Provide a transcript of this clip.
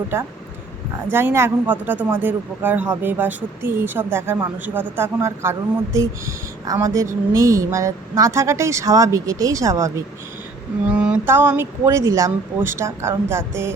ভিডিওটা। জানি না এখন কতটা তোমাদের উপকার হবে, বা সত্যি এইসব দেখার মানসিকতা তো এখন আর কারোর মধ্যেই আমাদের নেই, মানে না থাকাটাই স্বাভাবিক, এটাই স্বাভাবিক। তাও আমি করে দিলাম পোস্টটা, কারণ যাতে।